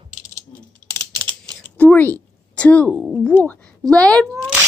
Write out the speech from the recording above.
3, 2, 1, let.